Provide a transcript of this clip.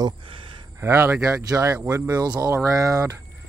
Now they got giant windmills all around.